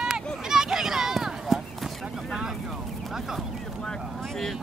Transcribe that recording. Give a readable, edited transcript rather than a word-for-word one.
Get out, get out, get out! Back up, back up.